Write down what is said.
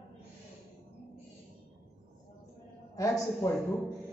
X equal to